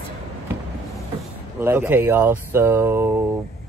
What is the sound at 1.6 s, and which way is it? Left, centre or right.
Speech, centre.